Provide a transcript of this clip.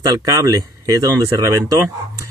Está el cable, es de donde se reventó.